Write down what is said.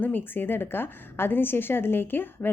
Mix ചെയ്തെടുക്കുക. അതിനുശേഷം അതിലേക്ക്